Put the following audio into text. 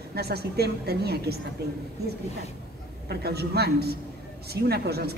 Necessitem tenir aquesta pell. I és veritat, perquè els humans, si una cosa ens